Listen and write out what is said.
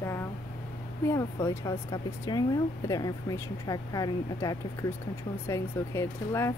Dial. We have a fully telescopic steering wheel with our information trackpad and adaptive cruise control settings located to the left.